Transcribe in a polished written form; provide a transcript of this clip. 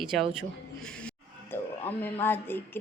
જાઉં છું. તો અમે મા દીકરી.